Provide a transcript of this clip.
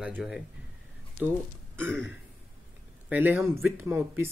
जो है। तो पहले हम विथ माउथपीस।